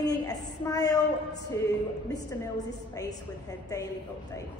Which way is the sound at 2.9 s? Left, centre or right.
Centre.